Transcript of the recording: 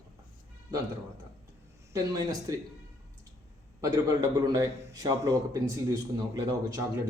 దాని తర్వాత 10 - 3, 10 రూపాయల డబ్బులు ఉన్నాయి. షాప్లో ఒక పెన్సిల్ తీసుకుందాం లేదా ఒక చాక్లెట్.